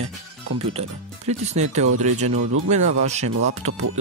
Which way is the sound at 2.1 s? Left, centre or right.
Right.